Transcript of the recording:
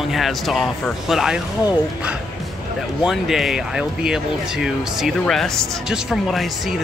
Has to offer. But I hope that one day I'll be able to see the rest. Just from what I see,